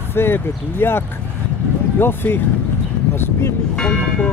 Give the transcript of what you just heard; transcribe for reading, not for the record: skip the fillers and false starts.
יפה, מדויק, יופי, מסביר לי בכל מקום.